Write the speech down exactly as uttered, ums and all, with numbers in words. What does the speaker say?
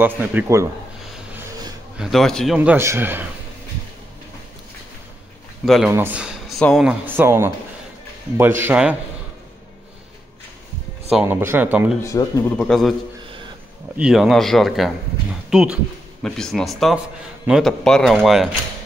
Классно и прикольно. Давайте идем дальше. Далее у нас сауна. Сауна большая. Сауна большая, там люди сидят, не буду показывать. И она жаркая. Тут написано став, но это паровая.